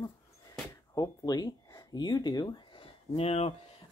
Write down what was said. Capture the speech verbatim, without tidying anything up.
Hopefully you do. Now,